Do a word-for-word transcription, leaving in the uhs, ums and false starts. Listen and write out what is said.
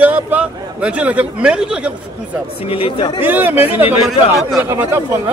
Hapa na njia na mairie ndio kufukuza. Sinileta. Ile mairie inakamata inakamata franga.